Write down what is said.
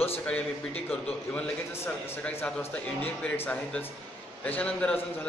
रोज सकाळी आम्ही PT करतो. इवन लगेचच सकाळी 7 वाजता NDA periods आहेतच. त्याच्यानंतर अजून झालं.